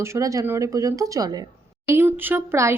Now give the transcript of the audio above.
2রা জানুয়ারি পর্যন্ত চলে। এই উৎসব প্রায়।